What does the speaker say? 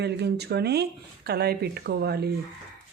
వెలిగించుకొని కళాయి పెట్టుకోవాలి.